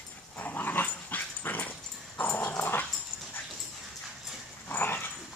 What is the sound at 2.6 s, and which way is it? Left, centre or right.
Dog, left.